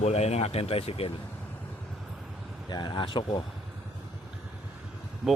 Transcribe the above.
Ayan ang aking tricycle. Yan, aso ko.